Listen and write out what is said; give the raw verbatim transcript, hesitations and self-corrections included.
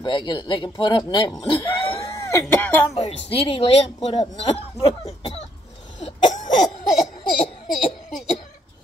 They can put up numbers. CeeDee Lamb put up numbers.